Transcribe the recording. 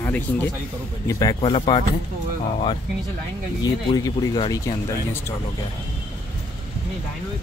यहाँ देखेंगे ये बैक वाला पार्ट है और ये पूरी की पूरी गाड़ी के अंदर ये इंस्टॉल हो गया है।